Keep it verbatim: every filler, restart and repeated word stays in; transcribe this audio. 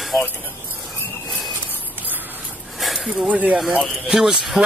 Cooper, where's he at, man? He was.